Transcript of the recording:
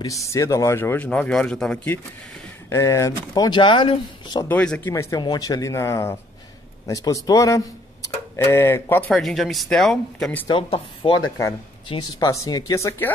Abri cedo a loja hoje, 9 horas já tava aqui. Pão de alho, só dois aqui, mas tem um monte ali na expositora. Quatro fardinhos de Amstel, que a Amstel tá foda, cara. Tinha esse espacinho aqui, essa aqui é